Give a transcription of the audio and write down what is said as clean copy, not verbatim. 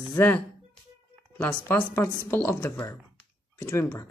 Plus past participle of the verb between brackets.